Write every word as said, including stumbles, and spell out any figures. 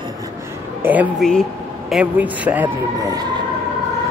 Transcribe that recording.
Every, every Saturday.